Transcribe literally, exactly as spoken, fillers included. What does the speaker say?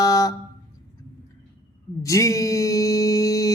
G.